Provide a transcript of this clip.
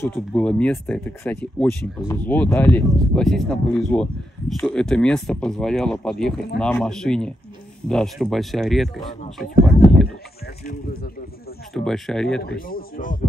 Что тут было место, это, кстати, очень повезло, да, Лень? Согласись, нам повезло, что это место позволяло подъехать на машине. Да, что большая редкость. Кстати, парни едут. Что большая редкость.